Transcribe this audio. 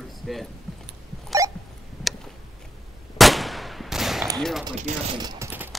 Dead. Near off flank, near off flank.